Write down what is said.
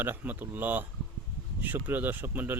রহমতুল্লাহ। সুপ্রিয় দর্শক মণ্ডলী।